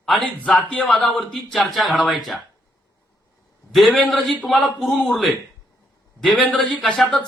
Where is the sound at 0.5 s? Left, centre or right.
Centre.